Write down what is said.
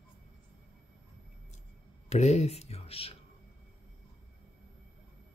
Precioso.